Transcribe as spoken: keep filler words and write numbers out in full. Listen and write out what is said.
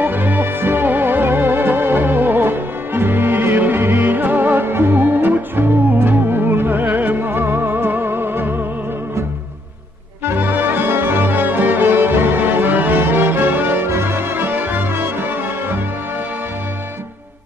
Koso, Milija kuću nema.